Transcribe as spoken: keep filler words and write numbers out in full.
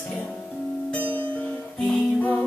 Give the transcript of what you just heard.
Skin. He will.